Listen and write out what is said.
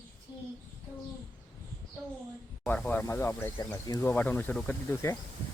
સવાર સવારમાં જો આપણે અત્યારમાં ઝીંઝવો વાટવાનું શરૂ કરી દીધું છે.